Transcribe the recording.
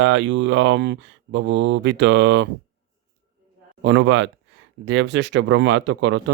ইয়ম বভূবিত। অনুবাদ: দেবশ্রেষ্ঠ ব্রহ্মা তখন।